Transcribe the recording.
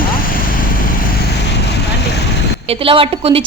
ఎతుల పట్టుకుంది.